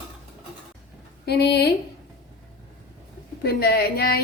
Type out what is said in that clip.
ഇനി പിന്നെ ഞാൻ